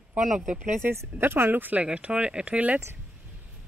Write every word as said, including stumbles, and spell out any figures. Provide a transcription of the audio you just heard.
One of the places. That one looks like a, toi- a toilet.